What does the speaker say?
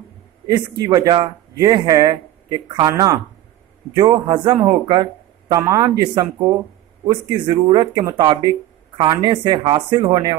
इसकी वजह यह है कि खाना जो हज़म होकर तमाम जिस्म को उसकी ज़रूरत के मुताबिक खाने से हासिल होने।